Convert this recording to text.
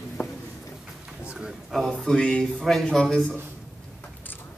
That's good. For the French artist.